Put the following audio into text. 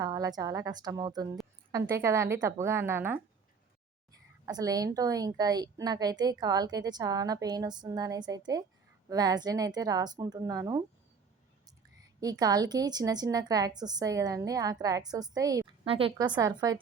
చాలా చాలా కష్టమవుతుంది. అంతే కదండి, తప్పుగా అన్నానా? అసలు ఏంటో ఇంకా నాకైతే కాలుకైతే చాలా పెయిన్ వస్తుంది అనేసి అయితే వ్యాజ్లిన్ అయితే రాసుకుంటున్నాను. ఈ కాలుకి చిన్న చిన్న క్రాక్స్ వస్తాయి కదండి, ఆ క్రాక్స్ వస్తే నాకు ఎక్కువ సర్ఫ్ అయితే.